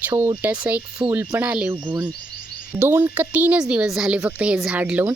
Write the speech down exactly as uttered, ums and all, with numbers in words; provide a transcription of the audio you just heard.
छोटंसं एक फूल पण आले उगवून. दोन का तीनच दिवस झाले फक्त हे झाड लावून.